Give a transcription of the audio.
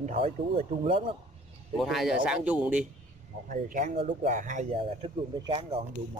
Thổi chú là chuông lớn lắm. 1-2 giờ sáng chú cũng đi. 1-2 giờ sáng có lúc là 2 giờ là thức luôn tới sáng, còn vụ.